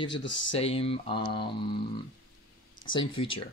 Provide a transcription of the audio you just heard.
Gives you the same feature.